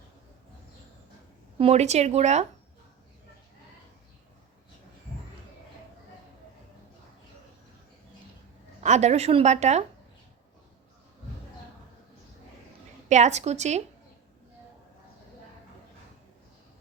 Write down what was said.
মরিচের গুঁড়া, আদা রসুন বাটা, পেঁয়াজ কুচি।